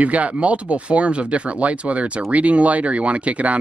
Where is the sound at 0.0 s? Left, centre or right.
Right.